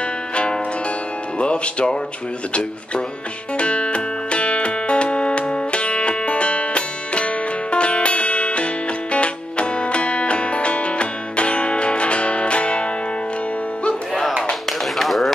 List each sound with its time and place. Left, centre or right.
0.3 s music: left
1.4 s speech: left
3.5 s music: left
14.7 s a sound: centre